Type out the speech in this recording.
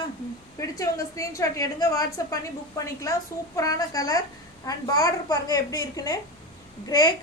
பிடிச்சவங்க ஸ்க்ரீன்ஷாட் எடுங்க, வாட்ஸ்அப் பண்ணி புக் பண்ணிக்கலாம். சூப்பரான colour and border பாருங்கள் எப்படி இருக்குன்னு. கிரே.